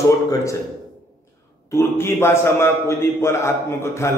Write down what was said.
Shortcut છે. તુર્કી ભાષામાં કોઈ દી પર આત્મકથા.